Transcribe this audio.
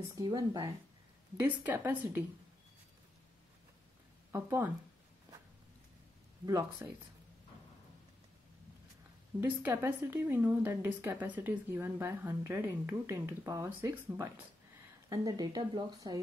Is given by disk capacity upon block size. Disk capacity, we know that disk capacity is given by 100 into 10 to the power 6 bytes, and the data block size.